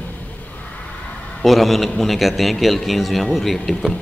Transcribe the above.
और हम उन्हें कहते हैं कि अल्कीन्स जो हैं वो रिएक्टिव।